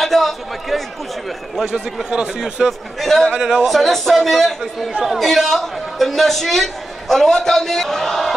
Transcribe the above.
ما كاين كلشي بخير. الله يجازيك بخير السي يوسف. إذا سنستمع إلى النشيد الوطني.